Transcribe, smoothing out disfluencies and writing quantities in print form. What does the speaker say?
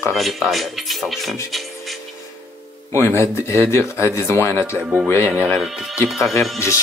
غادي طالع الصوت، فهمتي. المهم هادي زوينة تلعبوا بها، يعني غير كيبقى غير.